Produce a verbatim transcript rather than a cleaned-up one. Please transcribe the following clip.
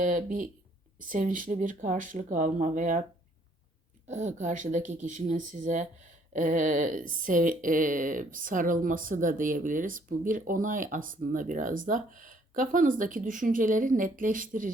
Bir sevinçli bir karşılık alma veya karşıdaki kişinin size e, sev, e, sarılması da diyebiliriz. Bu bir onay aslında biraz da. Kafanızdaki düşünceleri netleştirecek.